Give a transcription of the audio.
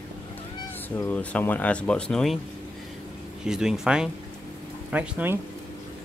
So someone asked about Snowy. She's doing fine, right, Snowy?